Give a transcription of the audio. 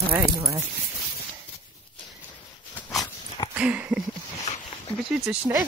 Hey, Junge. Du bist viel zu schnell.